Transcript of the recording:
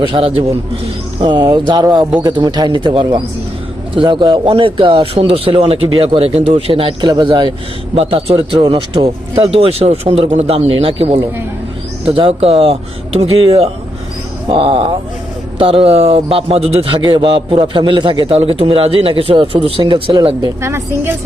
সারা জীবন, যার বুকে তুমি ঠাঁই নিতে পারবা। তো যাই হোক, অনেক সুন্দর ছেলে অনেকে বিয়ে করে, কিন্তু সে নাইট ক্লাবে যায় বা তার চরিত্র নষ্ট, তাহলে তো ওই সুন্দর কোনো দাম নেই, নাকি বলো? তো যাই হোক, তুমি কি তার বাপ মা যদি থাকে বা পুরো ফ্যামিলি থাকে তাহলে কি তুমি রাজি, নাকি শুধু সিঙ্গেল ছেলে লাগবে? না না, সিঙ্গেল।